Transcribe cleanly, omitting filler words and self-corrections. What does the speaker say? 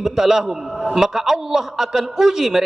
Ibtalahum, maka Allah akan uji mereka.